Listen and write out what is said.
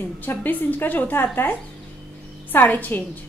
26 inch का चौथा आता है 6.5 इंच।